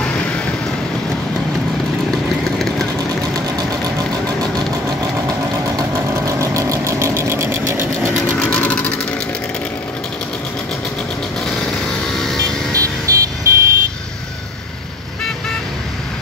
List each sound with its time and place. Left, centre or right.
0.0 s vehicle: centre
3.3 s engine: right
5.9 s engine: right
8.5 s vehicle: centre
12.7 s vehicle: right